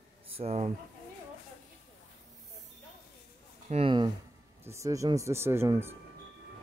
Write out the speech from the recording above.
So, decisions, decisions.